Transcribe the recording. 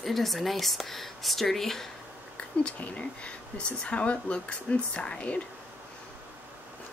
It is a nice sturdy container. This is how it looks inside.